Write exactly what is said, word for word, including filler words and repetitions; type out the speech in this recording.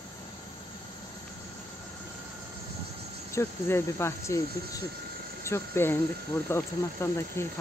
Çok güzel bir bahçeydi. Çok, çok beğendik. Burada oturmaktan da keyif